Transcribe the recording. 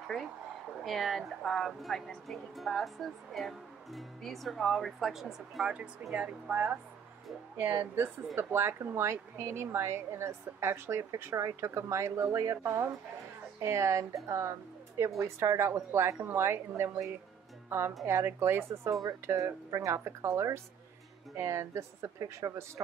And I've been taking classes, and these are all reflections of projects we had in class. And this is the black and white painting, and it's actually a picture I took of my lily at home. And we started out with black and white, and then we added glazes over it to bring out the colors. And this is a picture of a storm.